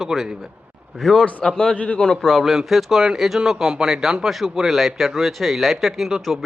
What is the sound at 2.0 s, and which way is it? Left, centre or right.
A man's voice, centre.